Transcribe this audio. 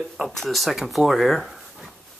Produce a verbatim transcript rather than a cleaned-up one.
Up to the second floor here.